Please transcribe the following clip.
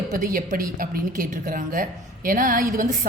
வைப்பது எப்படி அப்படின்னு கேட்டிருக்கிறாங்க. ஏன்னா இது வந்து